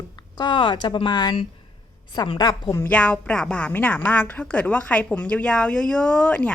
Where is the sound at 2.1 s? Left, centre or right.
Left.